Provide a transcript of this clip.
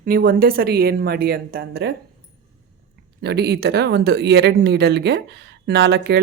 ನೀವು ಒಂದೇ ಸರಿ ಏನು ಮಾಡಿ ಅಂತಂದರೆ, ನೋಡಿ, ಈ ಥರ ಒಂದು ಎರಡು ನೀಡಲ್ಗೆ ನಾಲ್ಕು.